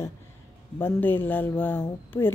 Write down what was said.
ಬಂದು ಇಲ್ಲ ಅಲ್ವಾ, ಉಪ್ಪು.